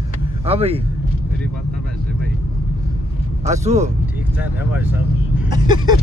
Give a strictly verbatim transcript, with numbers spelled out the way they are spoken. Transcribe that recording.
हाँ भाई। तेरी बात ना पैसे भाई। आंसू। ठीक चल है भाई साहब।